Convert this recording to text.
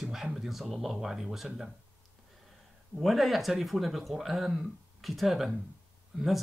محمد صلى الله عليه وسلم، ولا يعترفون بالقرآن كتابا نزل.